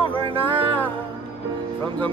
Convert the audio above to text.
Over now. From the